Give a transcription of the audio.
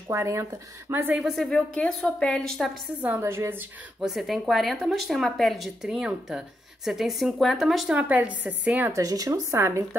40, mas aí você vê o que a sua pele está precisando. Às vezes você tem 40, mas tem uma pele de 30, você tem 50, mas tem uma pele de 60, a gente não sabe. Então,